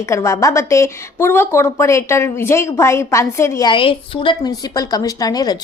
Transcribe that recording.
કરવા બાબતે પૂર્વ કોર્પોરેટર વિજયભાઈ પાનસેરિયાએ સુરત મ્યુનિસિપલ કમિશનરને રજૂ.